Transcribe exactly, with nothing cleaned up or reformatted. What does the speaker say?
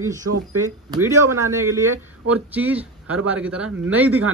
Shop पे video बनाने के लिए और चीज हर बार की तरह नहीं दिखाने।